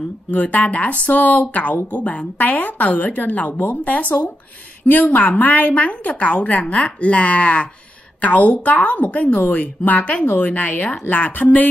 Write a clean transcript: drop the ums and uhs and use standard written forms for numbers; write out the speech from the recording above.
Người ta đã xô cậu của bạn té từ ở trên lầu 4 té xuống. Nhưng mà may mắn cho cậu rằng á, là cậu có một cái người mà cái người này á, là thanh niên.